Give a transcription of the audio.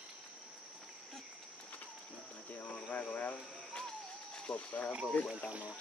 ចេះមកកវែលកវែលគប់បបតាមមក។